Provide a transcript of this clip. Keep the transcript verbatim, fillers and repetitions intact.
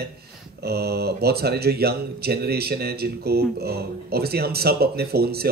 बहुत सारे जो यंग जनरेशन है जिनको ऑब्वियसली हम सब अपने फ़ोन से।